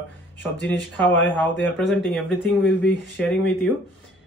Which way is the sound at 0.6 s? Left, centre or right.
Left.